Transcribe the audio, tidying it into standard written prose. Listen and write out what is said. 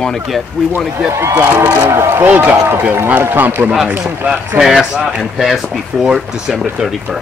We want to get the DACA bill, the full DACA bill, not a compromise, passed and passed before December 31st.